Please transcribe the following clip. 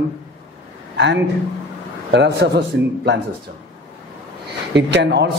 And rough surface implant system. It can also